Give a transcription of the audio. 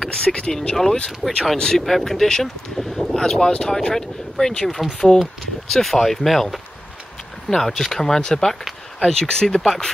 16-inch alloys, which are in superb condition, as well as tyre tread ranging from 4 to 5 mil. Now just come round to the back. As you can see, the back